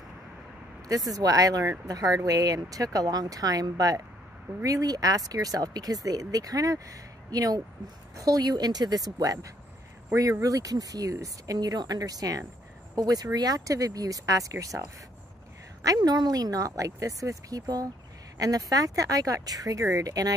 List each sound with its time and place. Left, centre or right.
0.8 s speech: right
15.8 s speech: right